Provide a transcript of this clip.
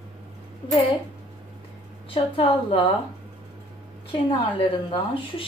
Ve çatalla kenarlarından şu